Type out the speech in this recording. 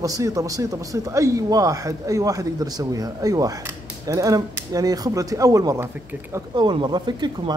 بسيطة بسيطة بسيطة، أي واحد يقدر يسويها، أي واحد. يعني أنا يعني خبرتي أول مرة أفكك، أول مرة أفكك. ومع.